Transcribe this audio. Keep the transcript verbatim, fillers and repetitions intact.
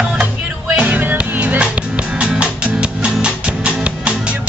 Gonna get away with leaving. You